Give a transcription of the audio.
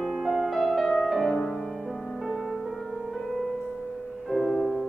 (no speech)